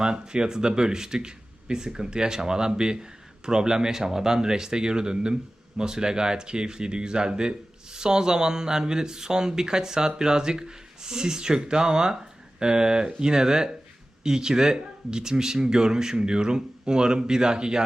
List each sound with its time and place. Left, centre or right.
0.0 s speech: centre